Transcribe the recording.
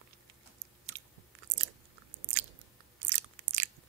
(no speech)